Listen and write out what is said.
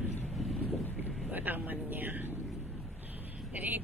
Ke tamannya. Jadi.